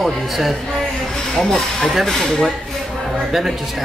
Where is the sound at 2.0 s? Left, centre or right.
Centre.